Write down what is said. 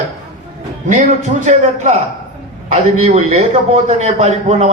నేను చూసేదెట్లా? అది నీవు లేకపోతేనే పరిపూర్ణం.